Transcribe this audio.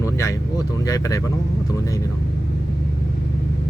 นนใหญ่โอ้ถนนใหญ่ไปไหนปะเนาะถนนใหญ่นี่เนาะ